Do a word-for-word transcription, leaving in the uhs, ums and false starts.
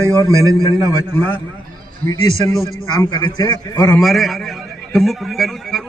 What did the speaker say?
ઓર મેનેજમેન્ટના વચમાં મીડિયેશનનું કામ કરે છે. ઓર અમારે તો હું કરું કરું.